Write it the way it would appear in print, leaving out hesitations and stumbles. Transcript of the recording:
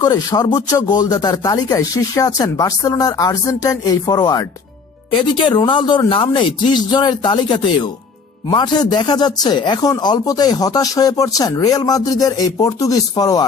করে সর্বোচ্চ গোলদাতার তালিকায় শীর্ষে আছেন বার্সেলোনার আর্জেন্টাইন এই ফরোয়ার্ড। এদিকে রোনালদোর নাম নেই 30 জনের তালিকাতেও। মাঠে দেখা যাচ্ছে এখন অল্পতেই হতাশ হয়ে পড়ছেন রিয়াল মাদ্রিদের এই পর্তুগিজ ফরোয়ার্ড।